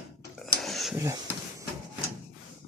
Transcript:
Şöyle.